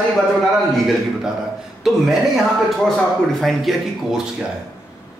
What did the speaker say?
बातें बता रहा है, लीगल की बता रहा है। तो मैंने यहाँ पे थोड़ा सा आपको डिफाइन किया कि कोर्स क्या है।